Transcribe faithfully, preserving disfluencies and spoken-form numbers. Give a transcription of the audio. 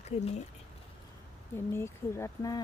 คืนนี้ เย็นนี้คือรัดหน้า